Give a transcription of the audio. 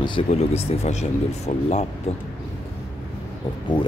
Se quello che stai facendo è il follow up oppure.